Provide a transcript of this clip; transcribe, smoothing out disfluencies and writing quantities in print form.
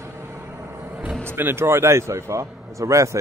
It's been a dry day so far. It's a rare thing.